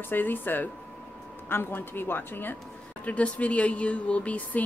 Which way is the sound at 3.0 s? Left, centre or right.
Left.